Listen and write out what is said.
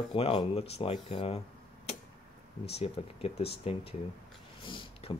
Well, it looks like, let me see if I could get this thing to come.